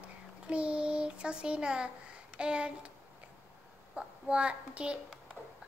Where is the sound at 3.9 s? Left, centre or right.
Centre.